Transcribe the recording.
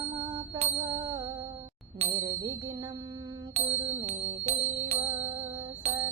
निर्विघ्नं कुरु मे देव।